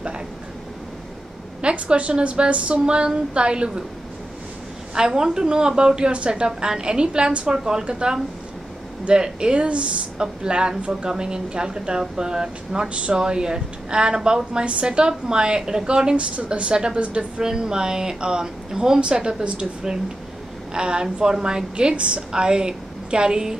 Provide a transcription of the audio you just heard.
Back. Next question is by Suman Tailuvu. I want to know about your setup and any plans for Kolkata. There is a plan for coming in Calcutta, but not sure yet. And about my setup, my recording setup is different, my home setup is different, and for my gigs, I carry